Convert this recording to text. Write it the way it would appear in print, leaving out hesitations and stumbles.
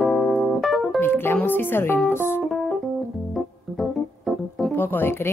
Mezclamos y servimos. Un poco de crema.